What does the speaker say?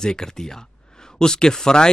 कर दिया। उसके फ़राइज़।